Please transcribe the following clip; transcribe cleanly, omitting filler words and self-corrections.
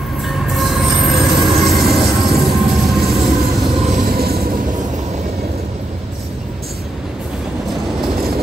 (no speech)